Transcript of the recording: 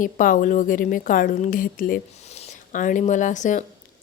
पाऊल वगैरे मी काढून घेतले आणि मला असं.